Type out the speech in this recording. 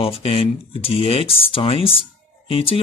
Of n dx times integral.